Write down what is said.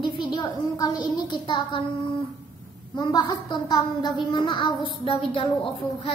Di video kali ini kita akan membahas tentang dari mana arus dari jalur overhead.